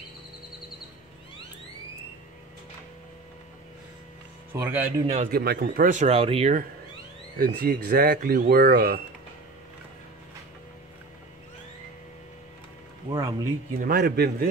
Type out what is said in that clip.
So what I gotta do now is get my compressor out here and see exactly where I'm leaking. It might have been